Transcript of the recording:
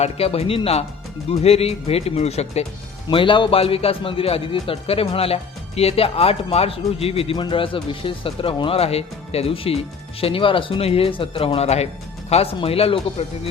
लाडक्या बहिणींना दुहेरी भेट मिळू शकते. महिला व बालविकास मंत्री आदिती तटकरे म्हणाल्या की येत्या 8 मार्च रोजी विधिमंडळाचं विशेष सत्र होणार आहे. त्या दिवशी शनिवार असूनही हे सत्र होणार आहे. खास महिला लोकप्रतिनिधी.